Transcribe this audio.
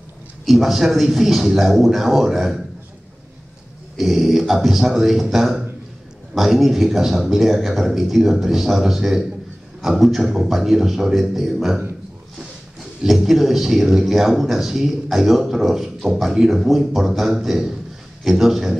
Y va a ser difícil aún ahora, a pesar de esta magnífica asamblea que ha permitido expresarse a muchos compañeros sobre el tema, les quiero decir de que aún así hay otros compañeros muy importantes que no se han